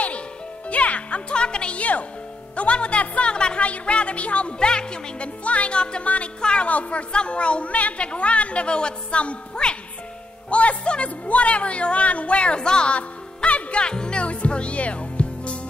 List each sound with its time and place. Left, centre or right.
0.7 s music: left
1.3 s music: left
1.8 s music: left
2.5 s a woman's voice: left
3.6 s speech: left
4.6 s music: left
5.4 s a woman's voice: left
6.0 s speech: left
6.4 s a woman's voice: left
6.7 s speech: left
7.1 s a woman's voice: left
12.9 s music: left
13.8 s speech: left
14.2 s music: left